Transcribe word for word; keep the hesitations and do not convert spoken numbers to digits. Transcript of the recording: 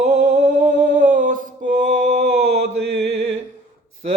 Господи.